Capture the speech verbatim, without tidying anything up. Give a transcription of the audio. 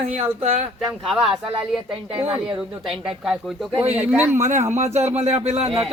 નહીં હાલતા. તમ ખાવા આશા લાલીએ ત્રણ ટાઈમ આલીએ, રોજનું ત્રણ ટાઈમ ખાય કોઈ તો કે નહીં કોઈ એમને મને સમાચાર મળ્યા પેલા. હે.